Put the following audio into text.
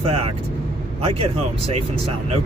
Fact, I get home safe and sound, no